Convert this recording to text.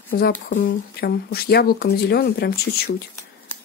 Запахом прям уж яблоком зеленым, прям чуть-чуть.